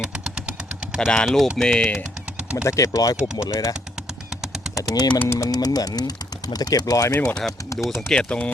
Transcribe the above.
กระดานรูปนี่มันจะเก็บรอยขบหมดเลยนะ แต่ตรงนี้มันเหมือนมันจะเก็บรอยไม่หมดครับ ดูสังเกตตรง